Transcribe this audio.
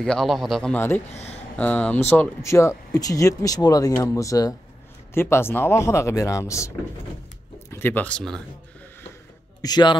Alohida qilmadik. Misol 3.70 bo'ladigan bo'lsa, tepasini alohida qilib beramiz. Tepa qismini. 3,5.